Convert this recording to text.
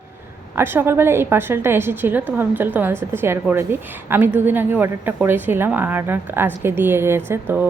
আর সকালবেলা এই পার্সেলটা এসেছিলো, তো ভাবলাম চলো তোমাদের সাথে শেয়ার করে দিই। আমি দুদিন আগে অর্ডারটা করেছিলাম আর আজকে দিয়ে গেছে। তো।